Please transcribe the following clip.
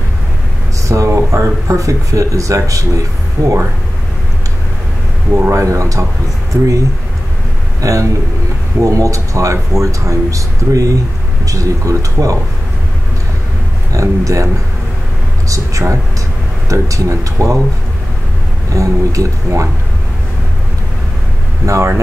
So our perfect fit is actually 4. We'll write it on top of 3, and we'll multiply 4 times 3, which is equal to 12. And then subtract 13 and 12, and we get 1. Now our